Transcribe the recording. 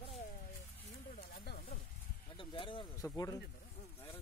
ಸ್ವಲ್ಪ ಕೊಡ್ರಿ.